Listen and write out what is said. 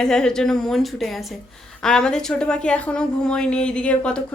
আসার জন্য মন ছুটে গেছে। আর আমাদের ছোট পাখি এখনও ঘুমোয়নি, এইদিকে কতক্ষণ।